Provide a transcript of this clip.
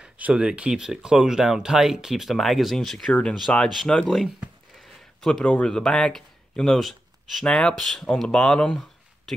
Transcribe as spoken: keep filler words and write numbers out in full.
so that it keeps it closed down tight, keeps the magazine secured inside snugly. Flip it over to the back. You'll notice snaps on the bottom to